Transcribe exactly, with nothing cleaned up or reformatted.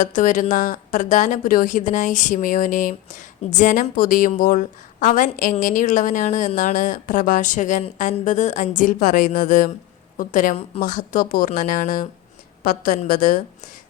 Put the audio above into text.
പുറത്തുവരുന്ന പ്രധാന പുരോഹിതനായ ശിമയോനെ ജനം പൊതിയുമ്പോൾ അവൻ എങ്ങനെയുള്ളവനാണ് എന്നാണ് പ്രഭാഷകൻ അൻപത് അഞ്ചിൽ പറയുന്നത്? ഉത്തരം മഹത്വപൂർണനാണ്. പത്തൊൻപത്.